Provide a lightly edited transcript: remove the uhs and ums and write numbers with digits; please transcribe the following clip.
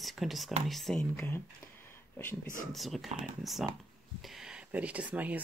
Ihr könnt es gar nicht sehen, gell? Euch ein bisschen zurückhalten. So. Werde ich das mal hier